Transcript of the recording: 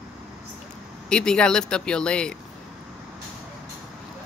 Ethan, you gotta lift up your leg.